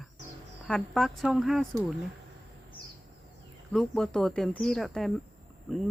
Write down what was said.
พันธุ์ปากช่อง 50 เนี่ย ลูกบ่โตเต็มที่แล้วแต่